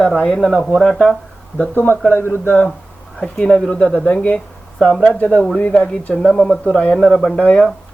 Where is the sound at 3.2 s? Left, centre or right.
Centre.